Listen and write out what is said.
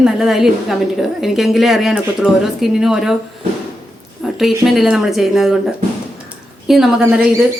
നല്ലതായാലും എനിക്ക് കമൻറ്റ് ഇടുക. എനിക്കെങ്കിലേ അറിയാനൊക്കത്തുള്ളൂ. ഓരോ സ്കിന്നിനും ഓരോ ട്രീറ്റ്മെൻറ്റല്ലേ നമ്മൾ ചെയ്യുന്നത് കൊണ്ട്. ഇനി നമുക്കന്നേരം ഇത്.